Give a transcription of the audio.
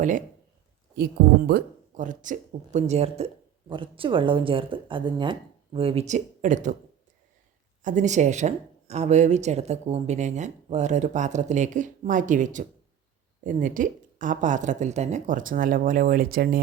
അതുപോലെ ഈ കൂമ്പ് കുറച്ച് ഉപ്പും ചേർത്ത് കുറച്ച് വെള്ളവും ചേർത്ത് അത് ഞാൻ വേവിച്ച് എടുത്തു. അതിനുശേഷം ആ വേവിച്ചെടുത്ത കൂമ്പിനെ ഞാൻ വേറൊരു പാത്രത്തിലേക്ക് മാറ്റി വെച്ചു. എന്നിട്ട് ആ പാത്രത്തിൽ തന്നെ കുറച്ച് നല്ലപോലെ വെളിച്ചെണ്ണ.